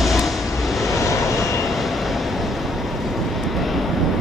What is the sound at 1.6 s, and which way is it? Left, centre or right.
Vehicle, centre.